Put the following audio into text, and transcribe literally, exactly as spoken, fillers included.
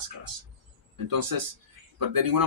Máscaras. Entonces, de ninguna